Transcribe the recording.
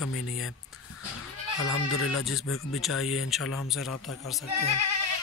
कमी नहीं है अल्हम्दुलिल्लाह। जिस भाई को भी चाहिए इंशाअल्लाह हमसे राब्ता कर सकते हैं।